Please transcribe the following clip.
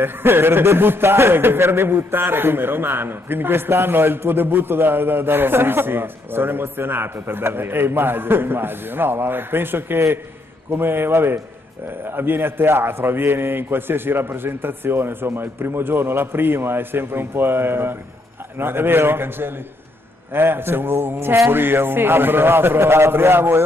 Per debuttare. Per debuttare come romano. Quindi quest'anno è il tuo debutto da romano. Sì, sono emozionato per davvero. Immagino, immagino. No, ma penso che come, vabbè, avviene a teatro, avviene in qualsiasi rappresentazione, insomma, il primo giorno, la prima è sempre un po'... No, è vero? I cancelli. C'è un'euforia, sì. Apro, apro, apriamo.